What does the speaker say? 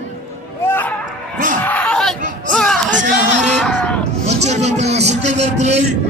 واه هاري بچي پيو پهلوان سڪندر بروهي.